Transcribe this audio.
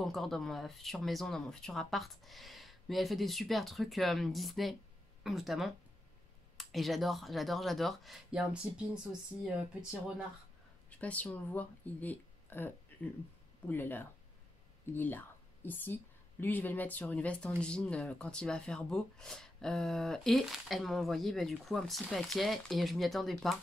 Encore dans ma future maison, dans mon futur appart. Mais elle fait des super trucs Disney, notamment. Et j'adore, j'adore, j'adore. Il y a un petit pins aussi, petit renard. Je sais pas si on le voit. Il est... Ouh là là. Il est là. Ici. Lui, je vais le mettre sur une veste en jean quand il va faire beau. Et elle m'a envoyé du coup un petit paquet et je m'y attendais pas.